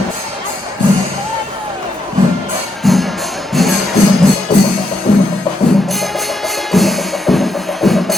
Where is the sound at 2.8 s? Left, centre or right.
Centre.